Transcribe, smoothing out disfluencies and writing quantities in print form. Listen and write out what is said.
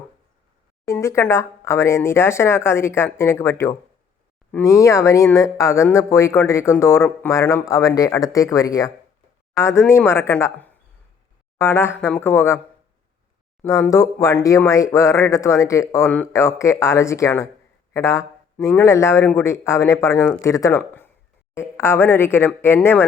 ചിന്തിക്കണ്ട, അവനെ നിരാശനാക്കാതിരിക്കാൻ നിനക്ക് പറ്റുമോ? നീ അവനിൽ നിന്ന് അകന്ന് പോയിക്കൊണ്ടിരിക്കും തോറും മരണം അവന്റെ അടുത്തേക്ക് വരികയാണ്. അത് നീ മറക്കണ്ട. വാടാ, നമുക്ക് പോകാം. നന്ദു വണ്ടിയുമായി വേറൊരിടത്ത് വന്നിട്ട് ഒക്കെ ആലോചിക്കുകയാണ്. എടാ, നിങ്ങളെല്ലാവരും കൂടി അവനെ പറഞ്ഞു തിരുത്തണം. അവനൊരിക്കലും എന്നെ.